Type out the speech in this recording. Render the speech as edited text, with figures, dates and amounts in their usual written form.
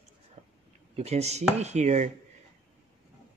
You can see here.